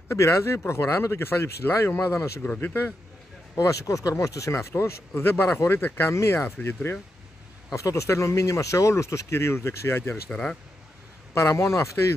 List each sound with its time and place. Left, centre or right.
0.1 s speech: left
2.6 s speech: left
3.5 s speech: left
4.5 s speech: left
6.1 s speech: left
7.7 s speech: left
10.3 s speech: centre
11.3 s speech: left